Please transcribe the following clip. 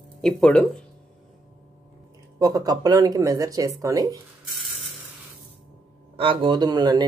ఇప్పుడు ఒక కప్పులోనికి మెజర్ చేసుకొని ఆ గోధుమలన్నీ.